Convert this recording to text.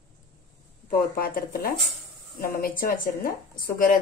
இப்போ ஒரு பாத்திரத்தில் நம்ம மிச்சம் வச்சுருந்த சுகரை.